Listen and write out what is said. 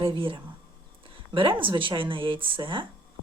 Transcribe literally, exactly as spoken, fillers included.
Перевіримо. Беремо звичайне яйце.